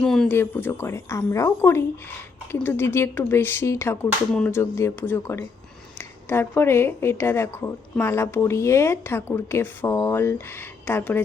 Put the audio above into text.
মন দিয়ে পুজো করে, আমরাও করি, কিন্তু দিদি একটু বেশি ঠাকুরকে মনোযোগ দিয়ে পুজো করে। তারপরে এটা দেখো, মালা পরিয়ে ঠাকুরকে ফল, তারপরে।